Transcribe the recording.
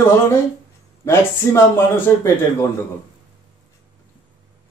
ভালো নেই, ম্যাক্সিমাম মানুষের পেটের গণ্ডগোল।